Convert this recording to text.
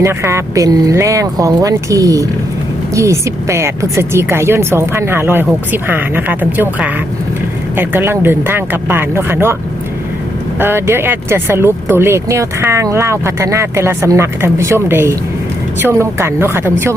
นะคะ เป็นแลงของวันที่ 28 พฤศจิกายน 2565 นะคะท่านผู้ชมค่ะ แอดกำลังเดินทางกลับบ้านเนาะค่ะเนาะ เดี๋ยวแอดจะสรุปตัวเลขแนวทางลาวพัฒนาแต่ละสำนักให้ท่านผู้ชมได้ชมนำกันเนาะค่ะท่านผู้ชม